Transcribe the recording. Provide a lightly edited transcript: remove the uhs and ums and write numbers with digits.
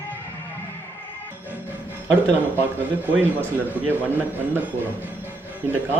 அடுத்து நம்ம பார்க்குறது கோயில் வாசலில் இருக்கக்கூடிய வண்ண கோலம். இந்த.